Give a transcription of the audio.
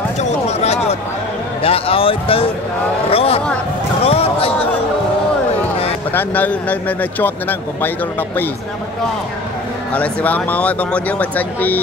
ចូលថ្នាក់រាយុទ្ធដាក់ឲ្យទៅរត់រត់អាយប៉ុន្តែនៅជាប់នៅហ្នឹង8-12ឥឡូវសេវាមកឲ្យបងប្អូនយើងមកចេញពី។